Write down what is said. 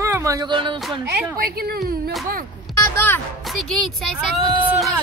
Mano, jogando negócio no chão. É, põe aqui no meu banco. Adoro. Seguinte, CR7 patrocinou.